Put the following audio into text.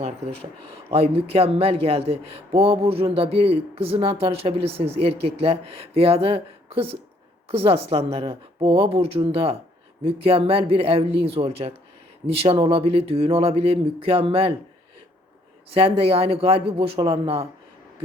Arkadaşlar. Ay mükemmel geldi. Boğa burcunda bir kızına tanışabilirsiniz erkekle veya da kız aslanları. Boğa burcunda mükemmel bir evliliğiniz olacak. Nişan olabilir, düğün olabilir, mükemmel. Sen de yani kalbi boş olanla.